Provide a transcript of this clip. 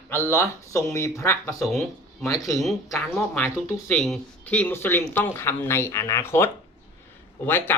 อัลลอฮ์ทรงมีพระประสงค์ หมายถึงการมอบหมายทุกๆสิ่งที่มุสลิมต้องทำในอนาคต ไว้กับ